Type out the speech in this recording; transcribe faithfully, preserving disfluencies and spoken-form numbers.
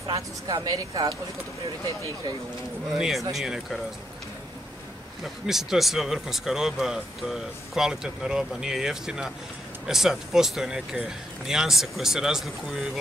Francuska, Amerika, koliko tu prioriteti igraju? Nije, nije neka razlika. Dakle, mislim, to je sve vrhunska roba, to je kvalitetna roba, nije jeftina. E sad, postoje neke nijanse koje se razlikuju i.